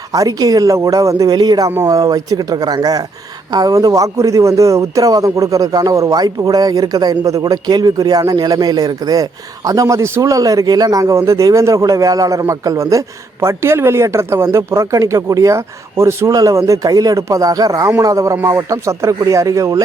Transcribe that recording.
அறிக்கைகளில் கூட வந்து வெளியிடாமல் வச்சுக்கிட்டு இருக்கிறாங்க. அது வந்து வாக்குறுதி வந்து உத்தரவாதம் கொடுக்கறதுக்கான ஒரு வாய்ப்பு கூட இருக்குதா என்பது கூட கேள்விக்குறியான நிலைமையில் இருக்குது. அந்த மாதிரி சூழலில் இருக்கையில் நாங்கள் வந்து தேவேந்திரகுல வேளாளர் மக்கள் வந்து பட்டியல் வெளியேற்றத்தை வந்து புறக்கணிக்கக்கூடிய ஒரு சூழலை வந்து கையில் எடுப்பதாக ராமநாதபுரம் மாவட்டம் சத்திரக்குடி அருகே உள்ள